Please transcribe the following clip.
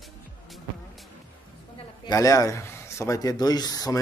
Galera, só vai ter dois, somente.